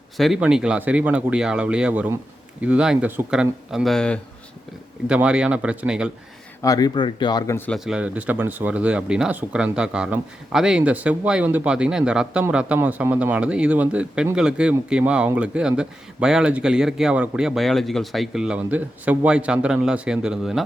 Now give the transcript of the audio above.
சரி பண்ணிக்கலாம், சரி பண்ணக்கூடிய அளவுலேயே வரும். இதுதான் இந்த சுக்கிரன். இந்த மாதிரியான பிரச்சனைகள், ரீப்ரொடக்டிவ் ஆர்கன்ஸில் சில டிஸ்டர்பன்ஸ் வருது அப்படின்னா சுக்கிரன் தான் காரணம். அதே இந்த செவ்வாய் வந்து பார்த்திங்கன்னா இந்த ரத்தம் சம்மந்தமானது. இது வந்து பெண்களுக்கு முக்கியமாக அவங்களுக்கு அந்த பயாலஜிக்கல் இயற்கையாக வரக்கூடிய பயாலஜிக்கல் சைக்கிளில் வந்து செவ்வாய் சந்திரன்லாம் சேர்ந்து இருந்ததுன்னா.